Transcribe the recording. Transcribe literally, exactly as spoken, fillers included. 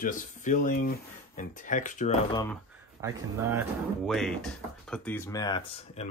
Just feeling and texture of them. I cannot wait to put these mats in.